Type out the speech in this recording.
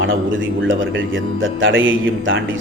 மன உறுதி உள்ளவர்கள் எந்த தடையையும் தாண்டி.